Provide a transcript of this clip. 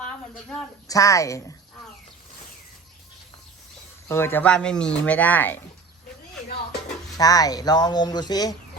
ปลาเหมือนแบบนั้น ใช่ อ้าว เออจะว่าไม่มีไม่ได้ แบบนี้เนาะ ใช่ ลองเอางมดูสิ